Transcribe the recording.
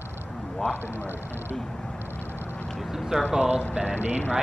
And walk anywhere 10 feet. Do some circles, bending right.